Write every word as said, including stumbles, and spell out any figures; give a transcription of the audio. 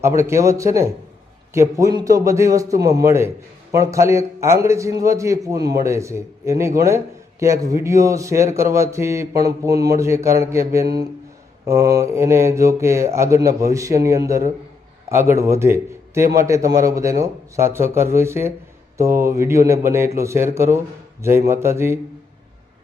આપણે કહેવત છે ને કે પુણ્ય તો બધી વસ્તુમાં મળે, પણ ખાલી એક આંગળી ચીંધવાથી એ પુણ્ય મળે છે. એની ગણે કે એક વિડીયો શેર કરવાથી પણ પુણ્ય મળશે, કારણ કે બેન એને જો કે આગળના ભવિષ્યની અંદર આગળ વધે તે માટે તમારો બધાનો સાથ સહકાર જોઈશે. તો વિડીયોને બને એટલો શેર કરો. જય માતાજી.